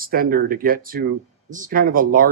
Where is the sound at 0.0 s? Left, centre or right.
Right.